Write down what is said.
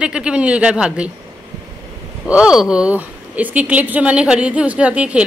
देख करके भी नीलगाय भाग गई। ओहो, इसकी क्लिप जो मैंने खरीदी थी उसके साथ ये खेल।